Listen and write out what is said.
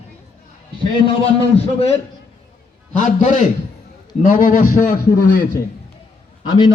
সেই নবান্ন উৎসবের হাত ধরে নববর্ষ শুরু হয়েছে। আমি।